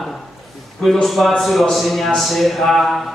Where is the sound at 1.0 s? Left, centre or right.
Centre.